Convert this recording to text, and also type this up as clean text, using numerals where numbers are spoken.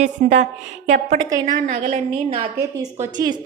చేసిందా? ఎప్పటికైనా నగలన్నీ నాకే తీసుకొచ్చి.